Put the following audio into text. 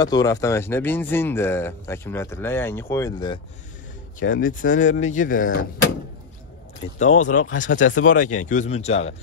To'g'ri, avtomashina benzinda, akkumulyatorlar yangi qo'yildi. Konditsionerligidan. Bitta ozroq qashqachasi bor ekan, ko'zmunchog'i.